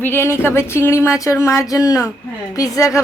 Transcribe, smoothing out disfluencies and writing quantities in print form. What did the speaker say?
বিরিয়ানি খাবে, চিংড়ি মাছ ওর মার জন্য, পিৎজা খাবে।